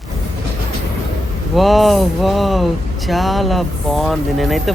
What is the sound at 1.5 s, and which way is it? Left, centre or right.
Speech, centre.